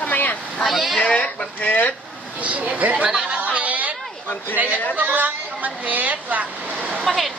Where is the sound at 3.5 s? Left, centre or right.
Right.